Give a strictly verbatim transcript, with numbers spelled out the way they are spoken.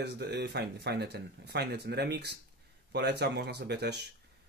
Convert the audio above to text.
Jest y, fajny, fajny ten, fajny ten remix. Polecam, można sobie też.